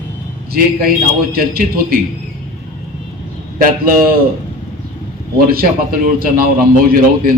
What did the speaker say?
जे काही नावं चर्चित होती त्यातलं वरच्या पातळीवरचं नाव रामभाऊजी राऊत.